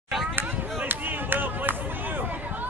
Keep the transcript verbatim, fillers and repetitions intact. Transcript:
Play for you, Will. Play for you.